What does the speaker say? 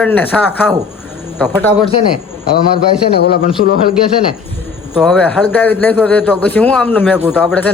ને સા ખાવું. તો ફટાફટ છે ને હવે મારા ભાઈ છે ને ઓલા પણ સુલો હળગે છે ને, તો હવે હળગાવી જ નાખ્યો છે, તો પછી હું આમનું મેકું? તો આપણે છે.